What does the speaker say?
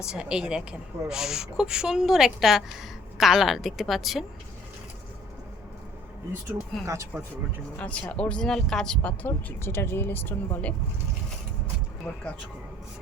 আচ্ছা, এই যে দেখেন, খুব সুন্দর একটা কালার দেখতে পাচ্ছেন। কাঁচ পাথর। আচ্ছা, অরিজিনাল কাঁচ পাথর, যেটা রিয়েল স্টোন বলে। আবার কাজ করা।